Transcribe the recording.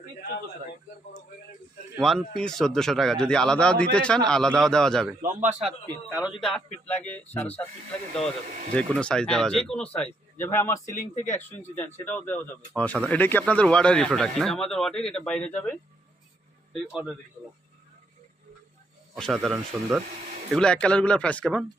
Piece 1400 টাকা। One piece 1400 টাকা। যদি আলাদা দিতে চান, আলাদাও দেওয়া যাবে। লম্বা 7 ফিট, কারো যদি 8 ফিট লাগে, 7.5 ফিট লাগে, দেওয়া যাবে। যে কোনো সাইজ দেওয়া যাবে। যে কোনো সাইজ। যে ভাই আমার সিলিং থেকে 100 ইঞ্চি দেন, সেটাও দেওয়া যাবে। অসাধারণ। এটা কি আপনাদের অর্ডারই প্রোডাক্ট না? এটা আমাদের অর্ডার, এটা বাইরে যাবে, এই অর্ডার এগুলো। অসাধারণ সুন্দর। এগুলো এক কালারগুলোর প্রাইস কেমন?